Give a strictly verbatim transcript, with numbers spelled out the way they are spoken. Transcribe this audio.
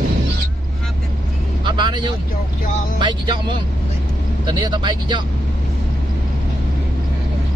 អត់បានទេញោម បែកកញ្ចក់ហ្មង តានីទៅបែកកញ្ចក់។